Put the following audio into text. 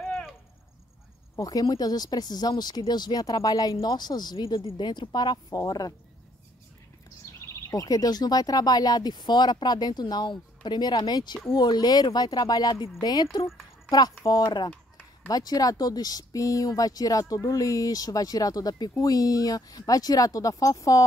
Porque muitas vezes precisamos que Deus venha trabalhar em nossas vidas de dentro para fora. Porque Deus não vai trabalhar de fora para dentro, não. Primeiramente, o oleiro vai trabalhar de dentro para fora. Vai tirar todo o espinho, vai tirar todo o lixo, vai tirar toda a picuinha, vai tirar toda a fofoca.